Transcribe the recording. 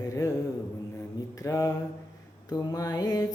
हरवून मित्रा, तू माये.